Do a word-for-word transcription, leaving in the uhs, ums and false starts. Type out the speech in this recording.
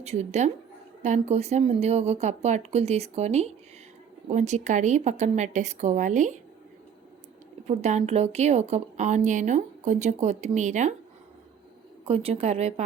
చూద్దాం. దానికోసం ముందుగా ఒక కప్పు అటుకులు తీసుకొని మంచి కడిగి పక్కన పెట్టేసుకోవాలి. ఇప్పుడు దాంట్లోకి ఒక ఆనియను, కొంచెం కొత్తిమీర, కొంచెం కరివేపాకు.